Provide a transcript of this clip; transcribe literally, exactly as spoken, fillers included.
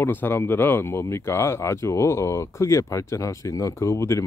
사람들은 뭡니까? 아주 어, 크게 발전할 수 있는 거부들이.